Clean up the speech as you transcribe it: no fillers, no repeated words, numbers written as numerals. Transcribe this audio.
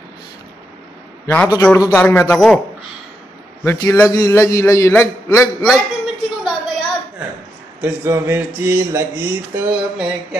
यहाँ तो छोड़ दो तारक मेहता को। मिर्ची लगी लगी लगी लग लग लग। मिर्ची कौन डालता यार? तुझको मिर्ची लगी तो मैं क्या।